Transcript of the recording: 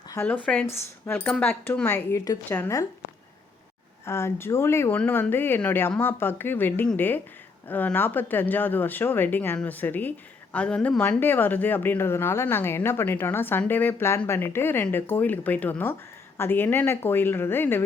Hello friends, welcome back to my YouTube channel. July 1 வந்து என்னுடைய அம்மா அப்பாவுக்கு வெட்டிங் டே, 45வது வருஷம் வெட்டிங் ஆனிவர்சரி. அது வந்து மண்டே வருது அப்படின்றதுனால நாங்கள் என்ன பண்ணிட்டோன்னா, சண்டேவே பிளான் பண்ணிவிட்டு ரெண்டு கோயிலுக்கு போயிட்டு வந்தோம். அது என்னென்ன கோயில்ன்றது இந்த.